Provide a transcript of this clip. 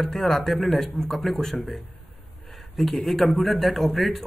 करते हैं और आते हैं अपने क्वेश्चन पे। देखिए, a computer that operates